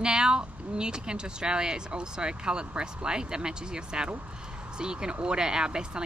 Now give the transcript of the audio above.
Now, new to Canter Australia is also a coloured breastplate that matches your saddle. So you can order our best-selling